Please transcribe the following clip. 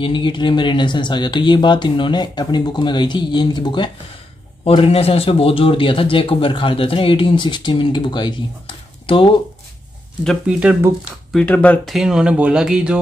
यानी कि इटली में रेनेसेंस आ गया। तो ये बात इन्होंने अपनी बुक में कही थी, ये इनकी बुक है, और रेनेसेंस पे बहुत जोर दिया था जैकब बर्कहार्ट ने। 1860 में इनकी बुक आई थी। तो जब पीटर बर्ग थे, इन्होंने बोला कि जो